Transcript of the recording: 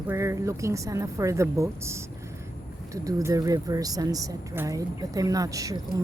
We're looking sana for the boats to do the river sunset ride, but I'm not sure kung